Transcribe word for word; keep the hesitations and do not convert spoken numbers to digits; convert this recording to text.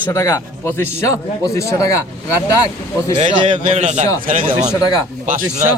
টাকা, পঁচিশশো, পঁচিশশো টাকা, কার ডাক? পঁচিশশো, পঁচিশশো, পঁচিশশো টাকা, পঁচিশশো।